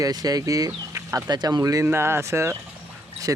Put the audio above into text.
अशी आहे की आताच्या मुलींना असं.